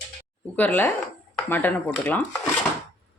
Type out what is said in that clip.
குக்கரில் மட்டனை போட்டுக்கலாம்.